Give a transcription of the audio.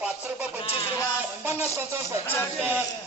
5 रुपये, 25 रुपये, 50, 55, 75.